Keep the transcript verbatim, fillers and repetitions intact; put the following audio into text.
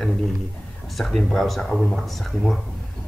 أنني أستخدم browser، أول مرة أستخدمه.